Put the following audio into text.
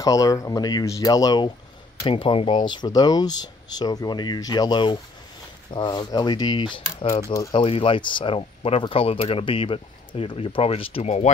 color. I'm going to use yellow ping pong balls for those. So if you want to use yellow LED, the LED lights, I don't, whatever color they're going to be, but you probably just do them all white.